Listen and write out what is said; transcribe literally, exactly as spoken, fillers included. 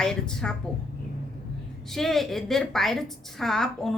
পায়ের ছাপও। সে এদের পায়ের ছাপ।